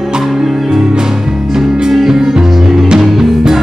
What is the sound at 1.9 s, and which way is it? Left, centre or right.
Music, centre.